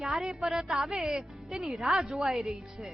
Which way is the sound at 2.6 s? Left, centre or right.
Centre.